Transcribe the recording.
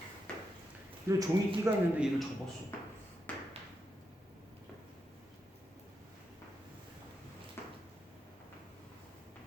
이런 종이띠가 있는데 얘를 접었어.